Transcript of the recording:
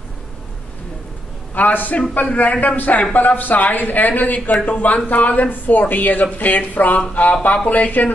A simple random sample of size n is equal to 1040 is obtained from a population.